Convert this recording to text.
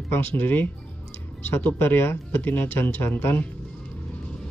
Jepang sendiri satu pair ya, betina dan jantan.